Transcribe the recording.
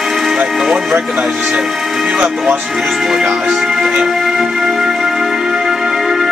Like, no one recognizes him. You people have to watch the news more, guys. Damn.